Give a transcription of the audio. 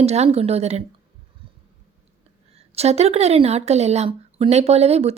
என்றான் குண்டோதரன். சத்ருக்னரின் ஆட்கள் எல்லாம் உன்னை போலவே.